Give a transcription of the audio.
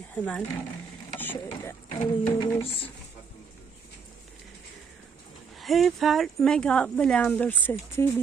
Hemen şöyle alıyoruz. Heyfer Mega Blender seti.